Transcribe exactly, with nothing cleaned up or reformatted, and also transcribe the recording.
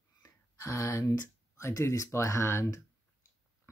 And I do this by hand.